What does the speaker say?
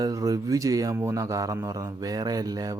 Review ചെയ്യാൻ പോകുന്ന കാറെന്ന് പറയുന്നത് വേറെ ലെവൽ.